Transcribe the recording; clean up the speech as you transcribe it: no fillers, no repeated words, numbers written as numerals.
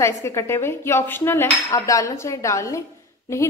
Size के कटे हुए, ये ऑप्शनल है, आप डालना चाहे डाल लें, नहीं।